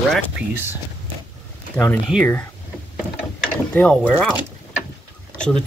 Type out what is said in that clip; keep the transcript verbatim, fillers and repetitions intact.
Rack piece down in here, they all wear out. So the